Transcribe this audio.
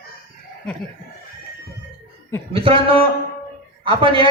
मित्रांनो, आपण या.